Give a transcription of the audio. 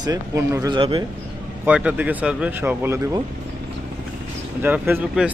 কোন রুটে যাবে, কয়টার দিকে ছাড়বে সব বলে দিব। যারা ফেসবুক পেজ।